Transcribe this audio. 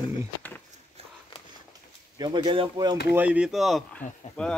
Gamaganyan po ang buhay dito.